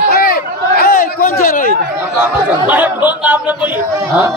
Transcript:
ए, कोण छे रे? हा?